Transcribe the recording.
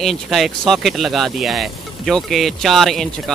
Inch का एक socket लगा दिया है जो कि 4 इंच का।